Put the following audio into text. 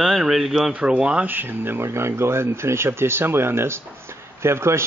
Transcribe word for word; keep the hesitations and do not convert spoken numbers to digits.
Done, ready to go in for a wash, and then we're gonna go ahead and finish up the assembly on this. If you have questions,